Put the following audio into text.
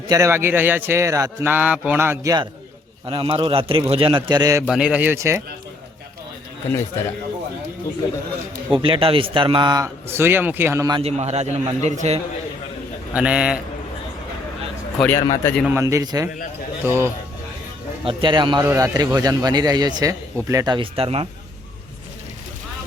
અત્યારે વાગી રહ્યા છે રાતના 10:45 અને અમારું રાત્રિ ભોજન અત્યારે બની રહ્યું છે. કયો વિસ્તાર? ઉપલેટા વિસ્તારમાં સૂર્યમુખી હનુમાનજી મહારાજનું મંદિર છે અને ખોડિયાર માતાજીનું મંદિર છે. તો અત્યારે અમારું રાત્રિ ભોજન બની રહ્યું છે ઉપલેટા વિસ્તારમાં.